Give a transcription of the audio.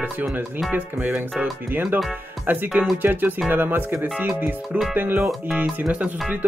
Versiones limpias que me habían estado pidiendo. Así que muchachos, sin nada más que decir, disfrútenlo y si no están suscritos,